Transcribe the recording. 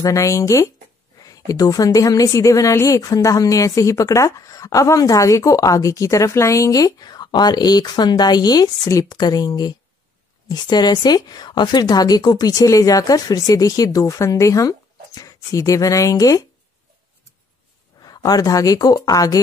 बनाएंगे। ये दो फंदे हमने सीधे बना लिए, एक फंदा हमने ऐसे ही पकड़ा। अब हम धागे को आगे की तरफ लाएंगे और एक फंदा ये स्लिप करेंगे इस तरह से, और फिर धागे को पीछे ले जाकर फिर से देखिए दो फंदे हम सीधे बनाएंगे और धागे को आगे।